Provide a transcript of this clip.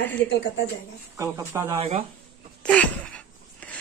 ये कलकत्ता जाएगा। कलकत्ता जाएगा।